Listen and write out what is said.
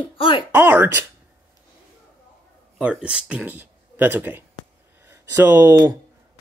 Art. Art? Art is stinky. That's okay. So,